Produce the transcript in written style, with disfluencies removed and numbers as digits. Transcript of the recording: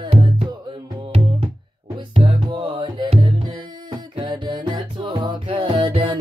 እሙ ውስተ ጎለ እብን ከደነቶ።